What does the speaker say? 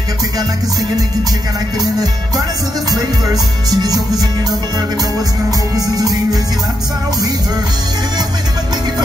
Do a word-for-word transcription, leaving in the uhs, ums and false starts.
Pick I like a singing and can chicken like banana. Finest of the flavors. See the jokers and you know the vertigo is gonna focus into the ears. Your laps on a weaver.